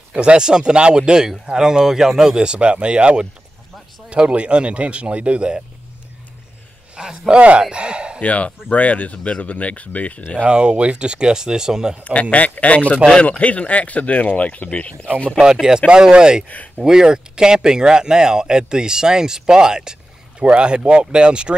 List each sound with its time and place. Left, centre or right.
0.1 s speech: centre
7.0 s speech: centre
7.3 s speech: right
8.2 s speech: left
10.4 s speech: centre
12.0 s speech: left
15.9 s speech: centre